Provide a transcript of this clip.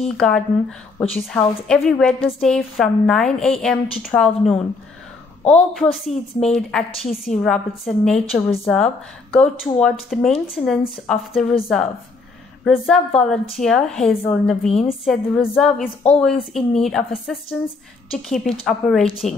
Garden, which is held every Wednesday from 9 a.m. to 12 noon. All proceeds made at TC Robertson Nature Reserve go toward the maintenance of the reserve. Reserve volunteer Hazel Naveen said the reserve is always in need of assistance to keep it operating.